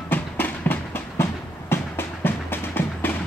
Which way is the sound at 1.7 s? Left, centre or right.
Left.